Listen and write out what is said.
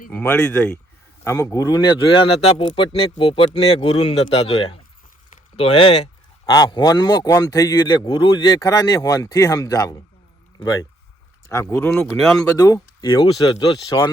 મળી જઈ. આમાં ગુરુને જોયા નતા પોપટને, પોપટને ગુરુને નતા જોયા. તો હે આ હોનમાં કોમ થઈ ગયું. એટલે ગુરુ જે ખરા ને હોનથી સમજાવવું ભાઈ. આ ગુરુનું જ્ઞાન બધું એવું છે. જો સોન.